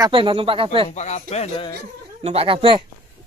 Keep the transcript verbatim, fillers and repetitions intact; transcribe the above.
Kabeh numpak kabeh. Numpak kabeh. Numpak kabeh.